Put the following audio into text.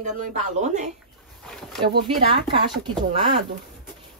Ainda não embalou, né? Eu vou virar a caixa aqui de um lado.